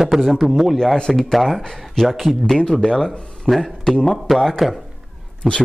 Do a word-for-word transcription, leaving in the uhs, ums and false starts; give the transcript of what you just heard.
Por exemplo, molhar essa guitarra, já que dentro dela, né, tem uma placa, um